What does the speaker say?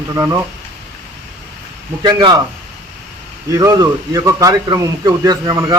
ముఖ్యంగా ఈరోజు ఈ యొక్క కార్యక్రమం ముఖ్య ఉద్దేశం ఏమనగా,